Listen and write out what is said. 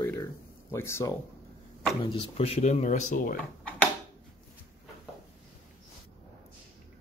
Like so. And then just push it in the rest of the way.